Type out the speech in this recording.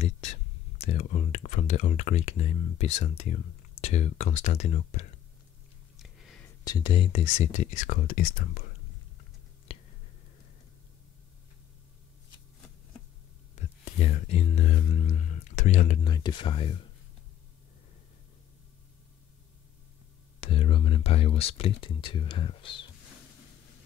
It from the old Greek name Byzantium to Constantinople. Today the city is called Istanbul. But yeah, in 395 the Roman Empire was split in two halves.